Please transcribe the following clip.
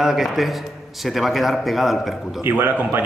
Que estés, se te va a quedar pegada al percutor. Igual acompaña.